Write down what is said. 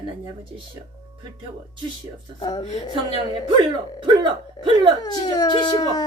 하나님 아버지시여 불태워 주시옵소서. 성령의 불로 불로 불로 지져 주시고.